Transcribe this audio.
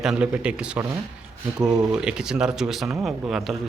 అందులో పెట్టి ఎక్కించుకోవడమే. మీకు ఎక్కించిన తర్వాత చూపిస్తాను. ఇప్పుడు అద్దాలు.